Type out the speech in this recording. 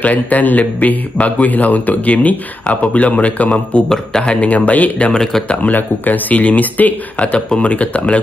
Kelantan lebih baguslah untuk game ni apabila mereka mampu bertahan dengan baik dan mereka tak melakukan silly mistake ataupun mereka tak melakukan.